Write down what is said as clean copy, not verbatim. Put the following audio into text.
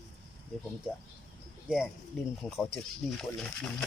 เดี๋ยวผมจะ แยกดินของเขาจะดีกว่าเลยดิน